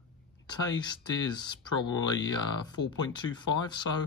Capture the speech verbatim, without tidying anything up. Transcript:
Taste is probably uh, four point two five, so.